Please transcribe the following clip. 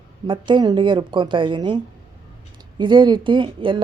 ಮತ್ತೆ ನುಣ್ಣಗೆ ರುಬ್ಕೊತಾ ಇದ್ದೀನಿ. ಇದೇ ರೀತಿ ಎಲ್ಲ.